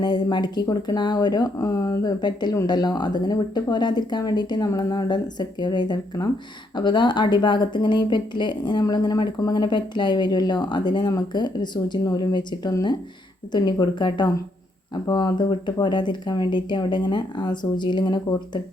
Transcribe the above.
മടക്കി കൊടുക്കണ ആ ഓരോ പെറ്റലുണ്ടല്ലോ, അതിങ്ങനെ വിട്ട് പോരാതിരിക്കാൻ വേണ്ടിയിട്ട് നമ്മളൊന്ന് അവിടെ സെക്യൂർ ചെയ്തെടുക്കണം. അപ്പോൾ ഇതാ അടിഭാഗത്ത് ഇങ്ങനെ ഈ പെറ്റൽ നമ്മളിങ്ങനെ മടക്കുമ്പോൾ ഇങ്ങനെ പെറ്റലായി വരുമല്ലോ, അതിനെ നമുക്ക് ഒരു സൂചി നൂലും വെച്ചിട്ടൊന്ന് തുന്നി കൊടുക്കാം കേട്ടോ. അപ്പോൾ അത് വിട്ട് പോരാതിരിക്കാൻ വേണ്ടിയിട്ട് അവിടെ ഇങ്ങനെ ആ സൂചിയിലിങ്ങനെ കോർത്തിട്ട്.